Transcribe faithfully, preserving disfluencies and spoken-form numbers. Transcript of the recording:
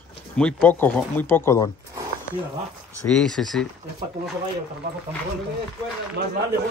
Muy poco, muy poco, don. Sí, ¿verdad? Sí, sí, sí. Es para que no se vaya el trabajo tan pronto. Más vale.